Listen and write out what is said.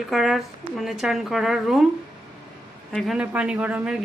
করার মানে চান করার রুম, এখানে পানি গরমের।